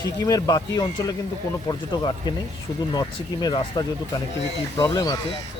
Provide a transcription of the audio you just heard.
সিকিমের বাকি অঞ্চলে কিন্তু কোনো পর্যটক আটকে নেই, শুধু নর্থ সিকিমের রাস্তা যেহেতু কানেক্টিভিটি প্রবলেম আছে।